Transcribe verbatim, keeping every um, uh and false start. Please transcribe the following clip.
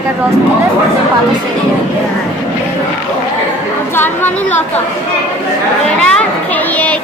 এটা রস দিলে পাতা সেরে যায়। জার্মানি লতা, এরা খেয়ে।